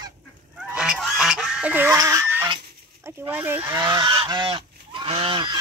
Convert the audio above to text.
Chị qua. Chị qua đi.